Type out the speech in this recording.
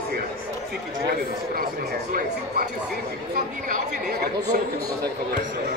Fique de olho nas próximas ações e participe. Família Alvinegra. Só nós que não consegue fazer.